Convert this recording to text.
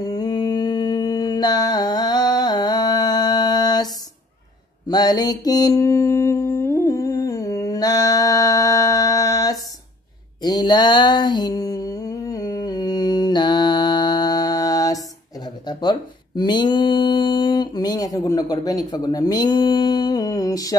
নাস, মালিকিন নাস, ইলাহিন নাস, এভাবে। তারপর মিং, মিং এখন গুণ করবেন, ইকফা গুণ, মিং।